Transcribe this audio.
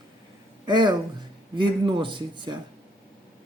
L відноситься.